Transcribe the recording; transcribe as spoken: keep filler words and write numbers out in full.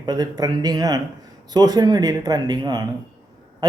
അത് ട്രെൻഡിങ് ആണ്, സോഷ്യൽ മീഡിയയിൽ ട്രെൻഡിങ് ആണ്.